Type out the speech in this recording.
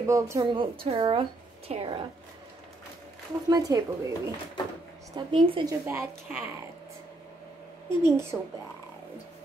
Tara. Off my table, baby. Stop being such a bad cat. You're being so bad.